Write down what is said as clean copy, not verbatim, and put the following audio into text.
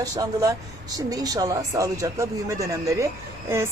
Yaşlandılar. Şimdi inşallah sağlıcakla büyüme dönemleri.